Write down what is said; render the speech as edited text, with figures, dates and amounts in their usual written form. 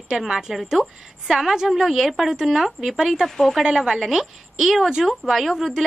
మాట్లాడుతూ సమాజంలో ఏర్పడుతున్న విపరీత పోకడల వల్లనే ఈ రోజు వయోవృద్ధుల